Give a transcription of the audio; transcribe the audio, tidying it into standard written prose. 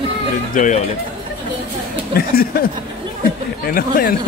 Joya ulit. Ano, ano?